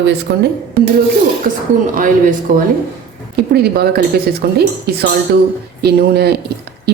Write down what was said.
వేసుకోండి. ఇందులోకి 1 spoon oil వేసుకోవాలి. ఇప్పుడు ఇది బాగా కలిపేసేసుకోండి. ఈ సాల్ట్, ఈ నూనె, ఈ